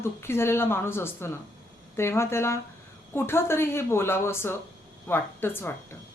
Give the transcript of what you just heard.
दुःखी झालेला माणूस असतो ना, तेव्हा त्याला कुठंतरी हे बोलावं असं वाटतंच वाटतं.